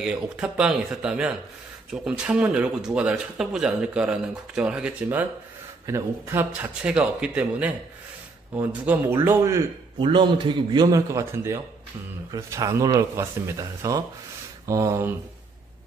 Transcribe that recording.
옥탑방이 있었다면 조금 창문 열고 누가 나를 쳐다보지 않을까라는 걱정을 하겠지만 그냥 옥탑 자체가 없기 때문에 누가 뭐 올라오면 되게 위험할 것 같은데요. 그래서 잘 안 올라올 것 같습니다. 그래서.